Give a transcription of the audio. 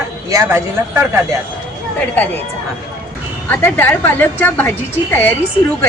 या भाजीला तडका द्या. तडका द्यायचा. आता डाळ पालकच्या भाजीची तयारी सुरू.